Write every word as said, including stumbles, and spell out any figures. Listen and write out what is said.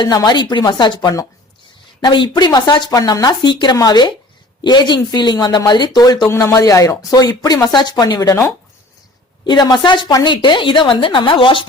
இந்த மாதிரி இப்படி மசாஜ் பண்ணும். நம்ம இப்படி மசாஜ் பண்ணோம்னா சீக்கிரமாவே ஏஜிங் ஃபீலிங் வந்த மாதிரி, தோல் தொங்குன மாதிரி ஆயிரும். சோ இப்படி மசாஜ் பண்ணி விடணும். இத மசாஜ் பண்ணிட்டு இத வந்து நம்ம வாஷ்.